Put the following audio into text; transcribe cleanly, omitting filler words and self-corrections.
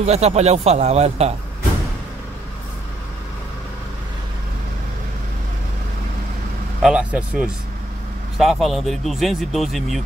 Vai atrapalhar o falar, vai lá. Olha lá, senhoras e senhores. Estava falando ali, 212 mil.